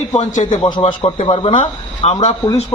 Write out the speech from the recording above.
পঞ্চায়েতে বসবাস করতে পারবে না। আমরা পুলিশ।